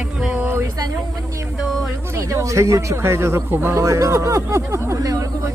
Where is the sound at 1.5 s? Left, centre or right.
Centre.